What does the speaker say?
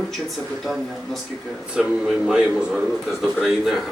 Вивчать це питання, наскільки Це ми маємо звернутися до країни.